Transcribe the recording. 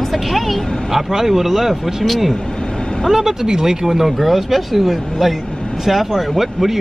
Was like, hey. I probably would have left. What you mean? I'm not about to be linking with no girl, especially with like Sapphire. What do you